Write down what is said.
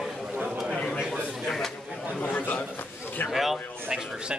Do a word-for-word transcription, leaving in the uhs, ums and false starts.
Well, thanks for sending.